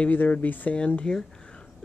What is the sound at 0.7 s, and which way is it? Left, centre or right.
Speech, left.